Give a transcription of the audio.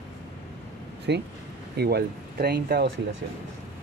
¿Sí? Igual, 30 oscilaciones.